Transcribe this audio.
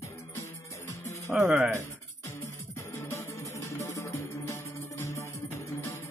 Alright.